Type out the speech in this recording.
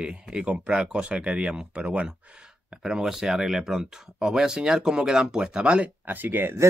y comprar cosas que queríamos. Pero bueno, esperemos que se arregle pronto. Os voy a enseñar cómo quedan puestas, ¿vale? Así que.